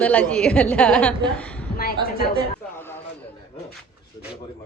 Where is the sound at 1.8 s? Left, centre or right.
Left.